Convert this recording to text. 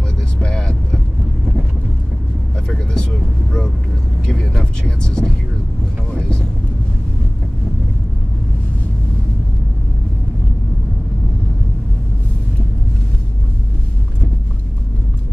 This bad, but I figured this road would give you enough chances to hear the noise.